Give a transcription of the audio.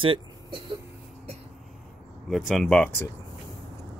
It. Let's unbox it.